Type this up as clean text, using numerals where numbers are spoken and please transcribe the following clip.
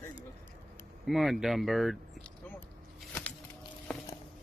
There you go. Come on, dumb bird. Come on.